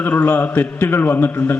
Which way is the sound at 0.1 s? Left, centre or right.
Left.